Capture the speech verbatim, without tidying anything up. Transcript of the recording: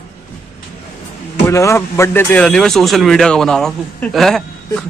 मुझे लग रहा बर्थडे तेरा नहीं, मैं सोशल मीडिया का बना रहा हूँ।